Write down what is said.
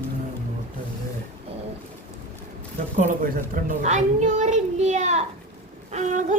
നോട്ടല്ലേ? ഇതൊക്കെ ഉള്ള പൈസ എത്ര ഉണ്ടോ? 500 ഇല്ല ഞങ്ങൾക്ക്.